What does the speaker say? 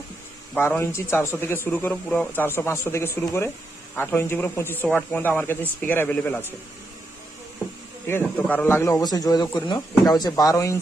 12 ইঞ্চি 400 থেকে শুরু করে পুরো 400-500 থেকে শুরু করে 18 ইঞ্চি পুরো 2500 ওয়াট পর্যন্ত আমার কাছে স্পিকার অ্যাভেলেবেল আছে, ঠিক আছে? তো কারো লাগলে অবশ্যই যোগাযোগ করে নিও। এটা হচ্ছে 12 ইঞ্চি।